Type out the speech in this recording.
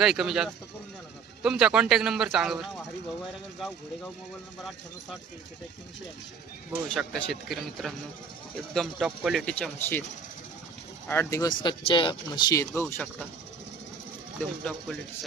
काही कमी जास्त? जास्त करून द्या ना. तुमचा कॉन्टॅक्ट नंबर सांगा बरं. नाव हरिभाऊ वैरागर, गाव घोडेगाव, मोबाईल नंबर 9860638180. बघू शकता शेतकरी मित्रांनो, एकदम टॉप क्वालिटीच्या म्हशी आहेत. 8 दिवस कच्च्या म्हशी आहेत, बघू शकता, एकदम टॉप क्वालिटीचा.